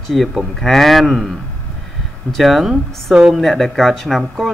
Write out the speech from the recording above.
ជាពុំខាន។ អញ្ចឹងសូមអ្នកដែលកើតឆ្នាំកុរ។